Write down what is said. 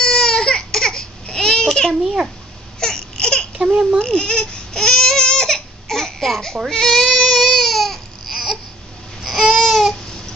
Well, come here. Come here, Mommy. Not backwards.